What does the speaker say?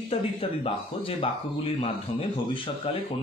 ইত্যাদি ইত্যাদি বাক্য, যে বাক্যগুলির মাধ্যমে ভবিষ্যৎকালে কোনো